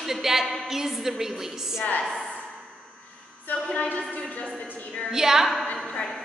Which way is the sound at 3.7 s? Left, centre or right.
Left.